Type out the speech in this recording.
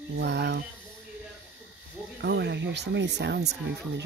Wow. Oh, and I hear so many sounds coming from the